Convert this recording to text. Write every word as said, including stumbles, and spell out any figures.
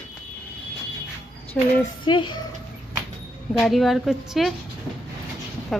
চলে এসছি, গাড়ি বার করছে।